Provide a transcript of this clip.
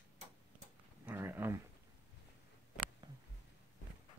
Alright.